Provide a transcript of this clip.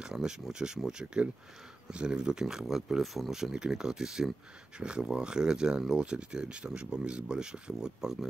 500-600 שקל. אז אני אבדוק עם חברת פלאפון או שאני אקנה כרטיסים של חברה אחרת. זה אני לא רוצה להשתמש במזבלה של חברות פרטנר.